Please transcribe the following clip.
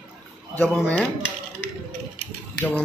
जब हमें।